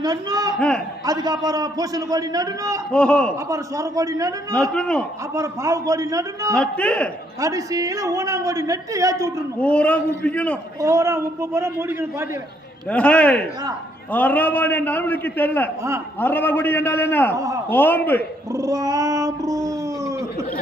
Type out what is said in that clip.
நடணும். அதுக்கப்புறம் பூசண கொடி நடணும். ஓஹோ. அப்புறம் சொர கொடி நடணும். நட்டணும். அப்புறம் பாவு கொடி நடணும். நட்டு கடைசியில ஊனாங்கொடி நட்டு ஏத்தி விட்டுறணும். பூரா குப்பிக்கணும். பூரா உப்பு பூரா மூடிக்கணும் பாட்டி. டேய், அரவன் என்றால் உனக்கு தெரியல. அரவ கொடி என்றால் என்ன? ஆஹா. கோம்பு. ராம் ரூ.